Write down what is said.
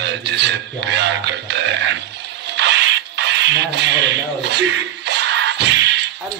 जिसे प्यार करता है। ना ना हो, ना हो। अरे।